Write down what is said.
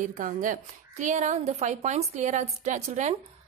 இருக்காங்க. கிளியரா? இந்த 5 பாயிண்ட்ஸ் கிளியரா சில்ட்ரன்?